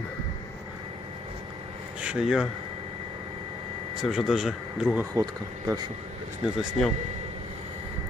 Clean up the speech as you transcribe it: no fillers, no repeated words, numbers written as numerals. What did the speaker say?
Ще я. Це вже навіть друга ходка. Першу не засняв.